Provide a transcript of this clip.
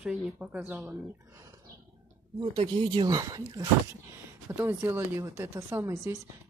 Показала мне. Ну, такие дела, мои хорошие. Потом сделали вот это самое здесь.